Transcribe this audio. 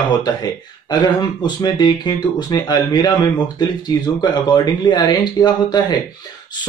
होता है। अगर हम उसमें देखें तो उसने अलमीरा में मुख्तलिफ चीज़ों को अकॉर्डिंगली अरेंज किया होता है।